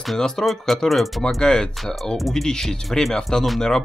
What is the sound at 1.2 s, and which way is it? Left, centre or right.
Speech, left.